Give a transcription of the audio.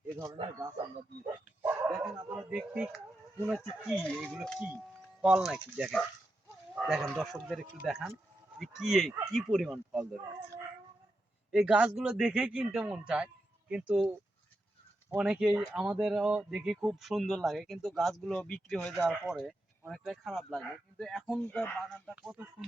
এই ধরনের গাছ আমরা দিয়ে থাকি। দেখেন আপনারা দেখতেই মনে হচ্ছে কি এগুলো কি ফল নাকি? দেখেন দেখেন দর্শকদের একটু দেখান যে কি কি পরিমাণ ফল ধরে আছে। এই গাছগুলো দেখেই কিনতে মন চায়, কিন্তু অনেকেই আমাদেরও দেখে খুব সুন্দর লাগে, কিন্তু গাছগুলো বিক্রি হয়ে যাওয়ার পরে অনেকটাই খারাপ লাগে। কিন্তু এখনকার বাগানটা কত সুন্দর।